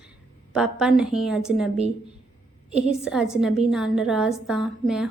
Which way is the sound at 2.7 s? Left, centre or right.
Centre.